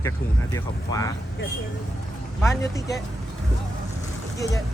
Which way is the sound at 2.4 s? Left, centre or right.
Centre.